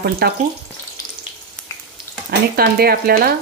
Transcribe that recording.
आपण टाकू आणि कांदे आपल्याला.